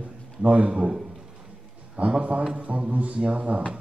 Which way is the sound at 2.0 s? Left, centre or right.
Right.